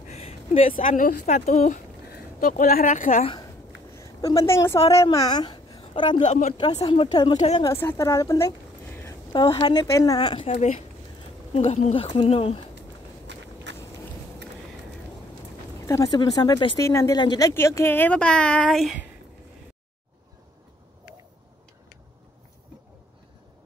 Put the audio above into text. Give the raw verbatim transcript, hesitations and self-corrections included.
Mbek anu sepatu toko olahraga. Yang penting sore mah. Orang delok rasa modal-modalnya nggak usah terlalu penting. Bawahannya penak gawe munggah-munggah gunung. Kita masih belum sampai Besti, nanti lanjut lagi. Oke, bye-bye.